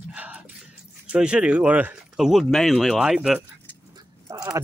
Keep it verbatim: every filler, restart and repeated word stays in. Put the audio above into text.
So he said it were a, a wood mainly, like, but I